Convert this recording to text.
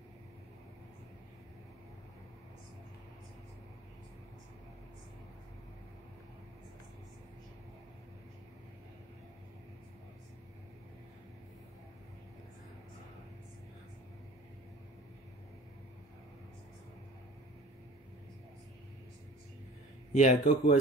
Yeah, Goku has